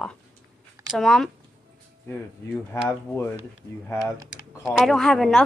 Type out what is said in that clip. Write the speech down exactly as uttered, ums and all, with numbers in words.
So, Mom, Dude, you have wood, you have I don't have enough.